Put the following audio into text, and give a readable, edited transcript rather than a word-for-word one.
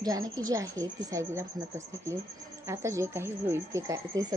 जानकी जी आहे ती सायलीला म्हणत असते की आता जे काही होईल ते काय ते.